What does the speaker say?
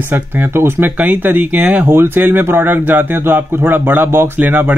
सकते हैं। तो उसमें कई तरीके हैं। होलसेल में प्रोडक्ट जाते हैं तो आपको थोड़ा बड़ा बॉक्स लेना पड़ेगा।